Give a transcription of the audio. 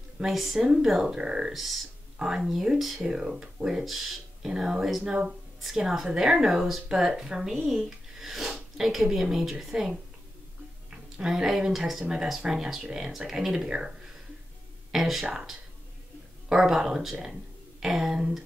My SimBuilders on YouTube, which, you know, is no skin off of their nose, but for me, it could be a major thing. Right? I even texted my best friend yesterday and it's like, I need a beer and a shot or a bottle of gin. And